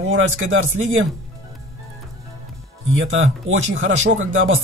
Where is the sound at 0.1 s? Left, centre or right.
Right.